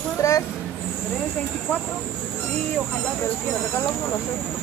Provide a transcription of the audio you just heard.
Tres. 3, 24. Sí, ojalá. Pero si me regala uno lo acepto.